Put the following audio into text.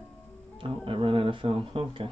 Oh, I run out of film. Okay.